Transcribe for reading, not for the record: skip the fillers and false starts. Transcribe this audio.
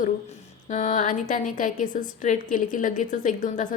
करू. आणि त्याने काय केस स्ट्रेट केले की लगेचच 1-2 तासात.